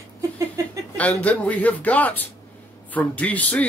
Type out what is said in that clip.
And then we have got, from DC,